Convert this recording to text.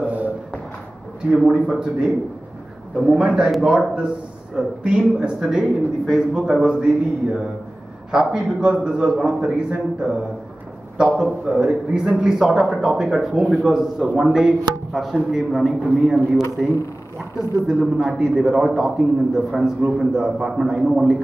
TMOD for today. The moment I got this theme yesterday in the Facebook, I was really happy because this was one of the recent recently sought after topic at home, because one day Harshan came running to me and he was saying, what is this Illuminati? They were all talking in the friends group in the apartment. I know only